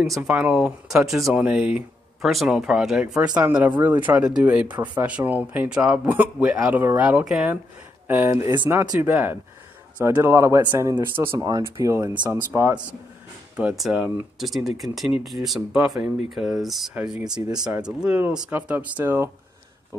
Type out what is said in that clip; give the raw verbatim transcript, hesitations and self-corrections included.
Some final touches on a personal project. First time that I've really tried to do a professional paint job out of a rattle can, and it's not too bad. So I did a lot of wet sanding. There's still some orange peel in some spots, but um, just need to continue to do some buffing because, as you can see, this side's a little scuffed up still. But